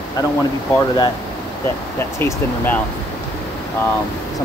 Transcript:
I don't want to be part of that taste in your mouth.